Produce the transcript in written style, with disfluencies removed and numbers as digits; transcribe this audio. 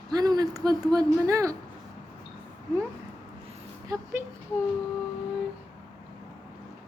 Anong nagtuwad-tuwad man na? Hmm? Capricorn.